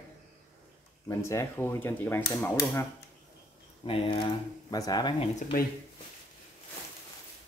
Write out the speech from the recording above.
Mình sẽ khui cho anh chị các bạn xem mẫu luôn ha. Này bà xã bán hàng trên Shopee.